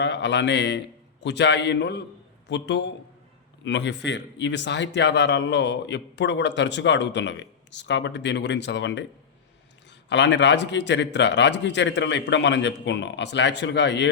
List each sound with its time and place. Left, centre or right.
0.0 s speech: left
10.1 s speech: left